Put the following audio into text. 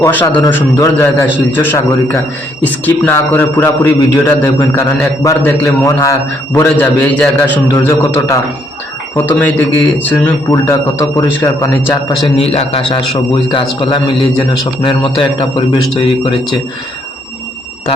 অসাধারণ সুন্দর জায়গা শিলচর সাগরিকা। স্কিপ না করে পুরাপুরি ভিডিওটা দেখবেন, কারণ একবার দেখলে মন আর ভরে যাবে এই জায়গার সৌন্দর্য কতটা। প্রথমেই দেখি সুইমিং পুলটা কত পরিষ্কার পানি, চারপাশে নীল আকাশ আর সবুজ গাছপালা মিলিয়ে যেন স্বপ্নের মতো একটা পরিবেশ তৈরি করেছে।